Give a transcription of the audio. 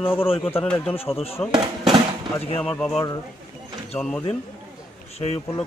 নগর ঐকতানের একজন সদস্য। আজকে আমার বাবার জন্মদিন, সেই উপলক্ষে।